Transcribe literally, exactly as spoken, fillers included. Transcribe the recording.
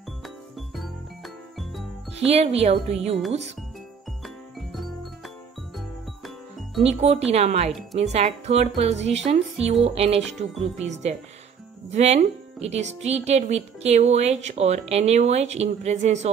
Here we have to use nicotinamide, means at third position C O N H two group is there. When it is treated with K O H or N A O H in presence of